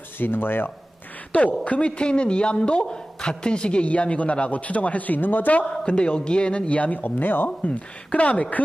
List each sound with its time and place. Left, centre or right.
0.2 s speech: left
1.6 s a man's voice: left
5.7 s a man's voice: left